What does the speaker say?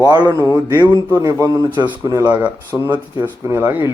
వాళ్ళను దేవునితో నిబంధన చేసుకునేలాగా, సున్నతి చేసుకునేలాగా.